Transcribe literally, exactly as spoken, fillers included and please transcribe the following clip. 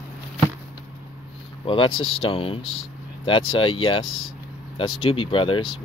Well, that's the Stones. That's a uh, Yes. That's Doobie Brothers.